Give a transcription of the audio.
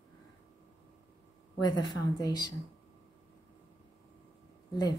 With a foundation. Live.